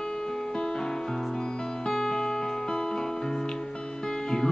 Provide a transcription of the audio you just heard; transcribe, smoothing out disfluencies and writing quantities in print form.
You